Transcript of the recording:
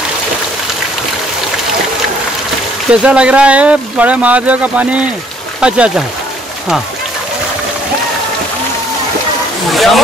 कैसा लग रहा है बड़े महादेव का पानी? अच्छा अच्छा, हाँ।